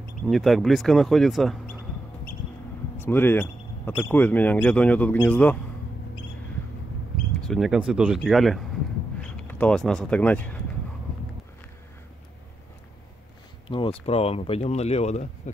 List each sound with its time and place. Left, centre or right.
0.0 s speech: centre
3.0 s speech: centre
7.3 s speech: centre
13.7 s speech: left